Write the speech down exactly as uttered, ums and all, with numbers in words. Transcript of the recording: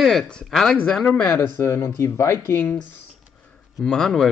Alexander Mattison und die Vikings. Manuel.